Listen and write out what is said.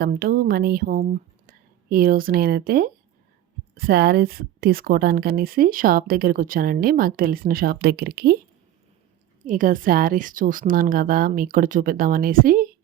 Welcome to money home. ఈరోజు నేనైతే saris తీసుకోవడానికనేసి shop దగ్గరికి వచ్చానండి. మాకు తెలిసిన షాప్ దగ్గరికి. ఇక శారీస్ చూస్తున్నాను కదా, మీకు కూడా చూపిద్దామనేసి.